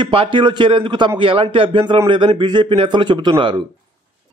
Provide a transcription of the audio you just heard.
పార్టీలో చేరేందుకు తమకు ఎలాంటి అభ్యంతరం లేదని బీజేపీ నేతలు చెబుతున్నారు.